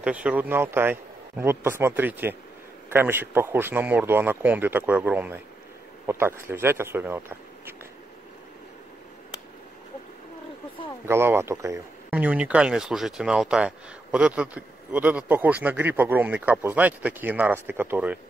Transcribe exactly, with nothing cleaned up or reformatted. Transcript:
Это все Рудный Алтай. Вот посмотрите, камешек похож на морду анаконды такой огромной. Вот так, если взять, особенно вот так. Чик. Голова только ее. Мне уникальные, слушайте, на Алтае. Вот этот, вот этот похож на гриб огромный капу. Знаете, такие наросты, которые.